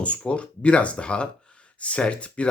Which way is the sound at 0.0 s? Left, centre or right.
Left.